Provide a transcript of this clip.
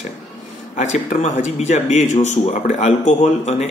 આ ચેપ્ટરમાં હજી બીજા બે જોશું આપણે, આલ્કોહોલ અને.